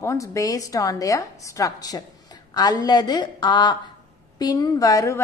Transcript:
Based on their structure. அல்லது ஆ பின்.